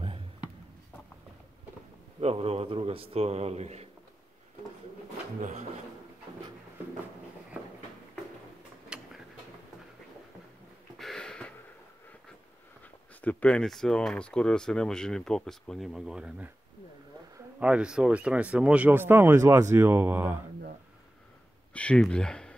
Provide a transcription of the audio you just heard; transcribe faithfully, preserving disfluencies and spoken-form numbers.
Dobro, ova druga stoje, ali... Da. Stepenice, ono, skoro da se ne može ni popest po njima gore, ne? Ajde, s ove strane se može, ali stalno izlazi ova šiblje.